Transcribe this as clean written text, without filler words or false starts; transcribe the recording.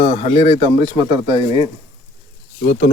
ಹಳ್ಳಿ ರೈತ ಅಂಬರೀಷ್ ಮಾತಾಡ್ತಾ ಇದ್ದೀನಿ. ಇವತ್ತು.